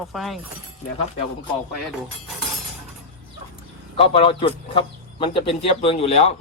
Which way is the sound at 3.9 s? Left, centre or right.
Centre.